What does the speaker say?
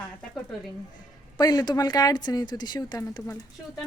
आता कटोरी. पहिले तुम्हाला काय अडचण येत होती शिवताना तुम्हाला? शिवताना.